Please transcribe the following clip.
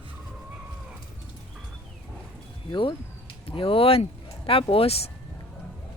Yun. Yun. Tapos,